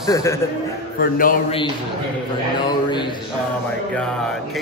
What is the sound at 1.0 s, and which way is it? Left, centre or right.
Speech, left.